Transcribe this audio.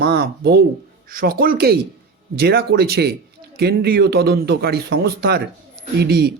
মা, বউ সকলকেই জেরা করেছে কেন্দ্রীয় তদন্তকারী সংস্থার ইডি।